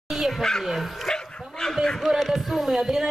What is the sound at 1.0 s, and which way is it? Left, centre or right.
Dog, left.